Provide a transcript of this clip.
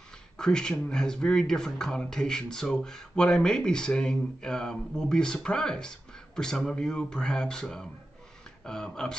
Christian has very different connotations. So what I may be saying will be a surprise for some of you, perhaps.